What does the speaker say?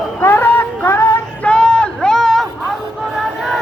ঘরে ঘরে চলো।